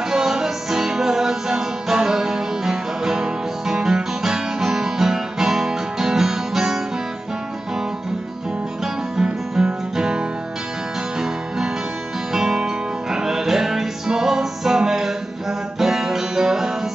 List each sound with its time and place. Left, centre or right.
0.1 s music: centre
9.1 s music: centre
11.1 s guitar: centre
12.3 s music: centre
14.9 s a sound: centre
15.8 s music: centre